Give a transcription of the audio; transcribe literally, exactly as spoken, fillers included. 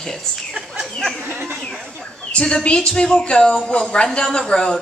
Kids. To the beach we will go, we'll run down the road.